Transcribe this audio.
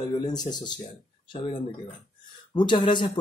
La violencia social. Ya verán de qué va. Muchas gracias por